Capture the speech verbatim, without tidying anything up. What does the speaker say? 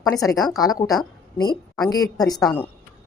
తప్పనిసరిగా కాలకూట ని అంగీకరిస్తాను.